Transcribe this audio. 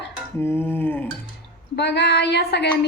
बघा या सगळ्यांनी.